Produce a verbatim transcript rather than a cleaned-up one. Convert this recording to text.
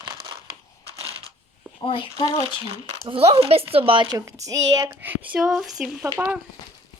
Ой, короче. Влог без собачок. Чек. Все, всім па-па.